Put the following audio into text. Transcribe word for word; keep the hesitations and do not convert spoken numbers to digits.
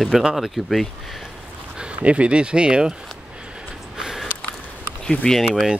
The Bellada could be, if it is here, could be anywhere in